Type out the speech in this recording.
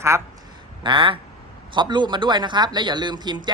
ครับ นะ crop รูปมาด้วยนะครับ และอย่าลืมพิมพ์แจ้ง